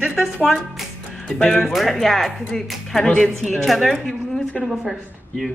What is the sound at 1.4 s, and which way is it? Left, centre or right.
Speech, centre.